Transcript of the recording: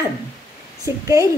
Si Kay.